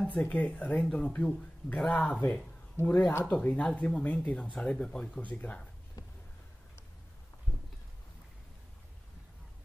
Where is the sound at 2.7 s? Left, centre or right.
Left.